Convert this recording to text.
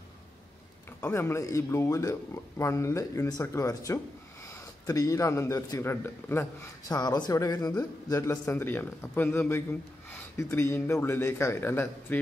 അപ്പോൾ നമ്മൾ ഈ ബ്ലൂവിൽ വണ്ണിൽ യൂണിറ്റ് സർക്കിൾ വരച്ചു, ത്രീയിലാണ് എന്ത് വരച്ചത്? റെഡ്, അല്ലേ? പക്ഷേ ROC എവിടെ വരുന്നത്? Z less than 3 ആണ്. അപ്പോൾ എന്ത് സംഭവിക്കും? ഈ ത്രീന്റെ ഉള്ളിലേക്കാണ് വരിക, അല്ലേ? ത്രീ.